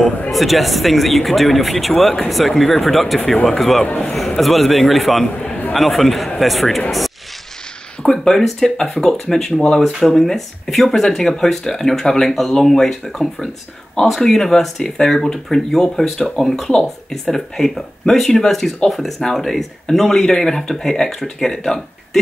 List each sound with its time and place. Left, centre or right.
0.3 s speech: centre
8.0 s speech: centre
9.3 s speech: centre
10.0 s speech: centre